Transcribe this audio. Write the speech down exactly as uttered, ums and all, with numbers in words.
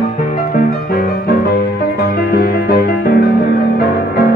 (no speech)